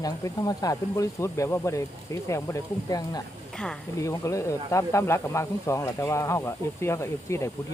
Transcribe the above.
หยังเป็นธรรมชาติเป็นบริสุทธิ์แบบว่าบ่ได้เสแสร้งบ่ได้ปรุงแต่งน่ะ ค่ะ อีหลีผมก็เลยตามหลักก็มักทั้งสองแหละแต่ว่าเฮาก็ FC เฮาก็ FC ได้ผู้เดียว